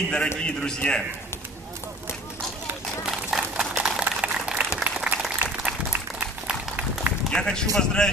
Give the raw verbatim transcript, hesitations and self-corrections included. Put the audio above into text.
Дорогие друзья! Я хочу поздравить